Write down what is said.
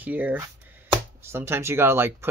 Here. Sometimes you gotta like put